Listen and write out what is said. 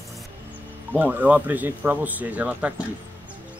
Bom, eu apresento para vocês, ela tá aqui.